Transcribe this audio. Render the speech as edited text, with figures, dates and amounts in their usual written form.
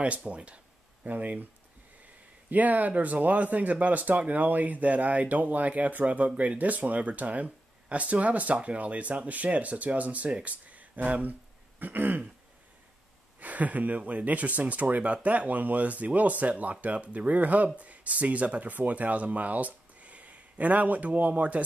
Price point. I mean, yeah, there's a lot of things about a stock Denali that I don't like after I've upgraded this one over time. I still have a stock Denali. It's out in the shed. It's a 2006. An interesting story about that one was the wheel set locked up. The rear hub seized up after 4,000 miles. And I went to Walmart that